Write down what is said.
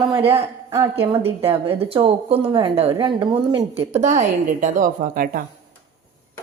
വരെ ആക്കിയാൽ മതി കേട്ടോ. ഇത് ചോക്കൊന്നും വേണ്ട. ഒരു 2-3 മിനിറ്റ്. ഇപ്പം ഇതായിട്ടുണ്ട് കേട്ടോ. അത് ഓഫാക്കാം കേട്ടോ.